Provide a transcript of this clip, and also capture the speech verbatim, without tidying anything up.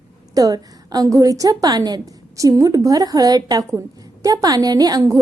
तर आंघोळीच्या पाण्यात चिमूटभर हळद टाकून त्या पाण्याने आंघोळ.